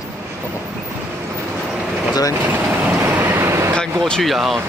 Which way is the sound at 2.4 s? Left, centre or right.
Right.